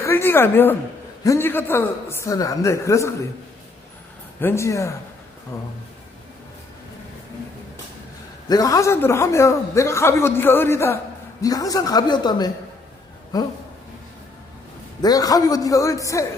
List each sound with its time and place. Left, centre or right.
0.0 s a man's voice: centre
4.4 s a man's voice: centre
8.4 s a man's voice: centre
15.0 s a man's voice: centre